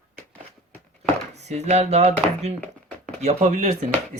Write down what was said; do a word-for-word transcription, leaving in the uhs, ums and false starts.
Sizler daha düzgün yapabilirsiniz.